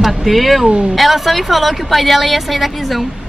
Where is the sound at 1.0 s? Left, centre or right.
Centre.